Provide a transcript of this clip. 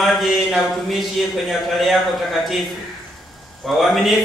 Maji na utumishi kwenye altare yako takatifu. Kwa uaminifu.